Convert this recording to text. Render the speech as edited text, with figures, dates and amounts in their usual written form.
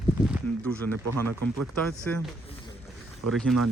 Дуже непогана комплектація. Оригінальні.